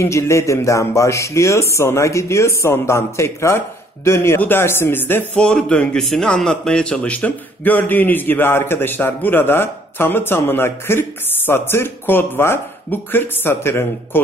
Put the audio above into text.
Birinci ledimden başlıyor, sona gidiyor, sondan tekrar dönüyor. Bu dersimizde for döngüsünü anlatmaya çalıştım. Gördüğünüz gibi arkadaşlar, burada tamı tamına 40 satır kod var. Bu 40 satırın